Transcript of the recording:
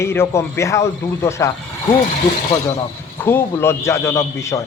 এই রকম বেহাল দুর্দশা খুব দুঃখজনক, খুব লজ্জাজনক বিষয়।